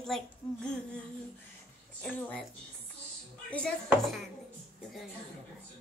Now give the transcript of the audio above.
Like, and you just pretend you're gonna eat a bite.